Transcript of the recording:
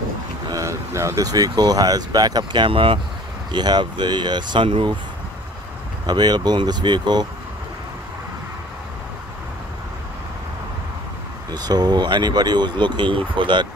Now this vehicle has backup camera. You have the sunroof available in this vehicle. So anybody who's looking for that